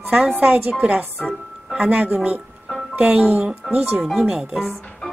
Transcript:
3歳児クラス花組、定員22名です。